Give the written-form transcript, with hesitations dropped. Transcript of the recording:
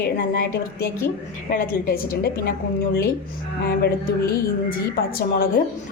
നന്നായിട്ട് വൃത്തിയാക്കി വെള്ളത്തിലിട്ട് വെച്ചിട്ടുണ്ട്. പിന്നെ കുഞ്ഞുള്ളി, വെളുത്തുള്ളി, ഇഞ്ചി, പച്ചമുളക്.